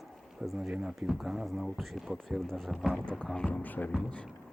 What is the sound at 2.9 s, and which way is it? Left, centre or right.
Speech, centre.